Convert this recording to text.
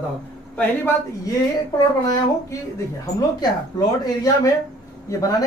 पहली बात ये एक प्लॉट बनाया हूँ कि देखिए हम लोग क्या है प्लॉट एरिया में ये बनाने।